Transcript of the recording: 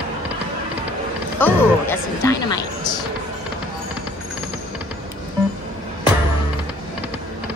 Oh, got some dynamite.